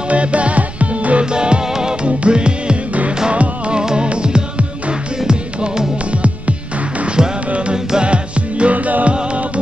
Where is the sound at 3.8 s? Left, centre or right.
Right.